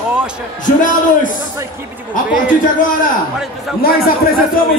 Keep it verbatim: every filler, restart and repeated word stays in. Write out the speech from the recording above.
Jurados, a partir de agora, nós apresentamos.